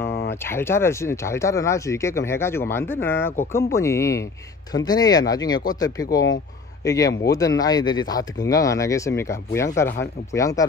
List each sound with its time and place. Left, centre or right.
0.3 s speech: centre